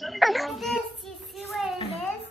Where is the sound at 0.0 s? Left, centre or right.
Centre.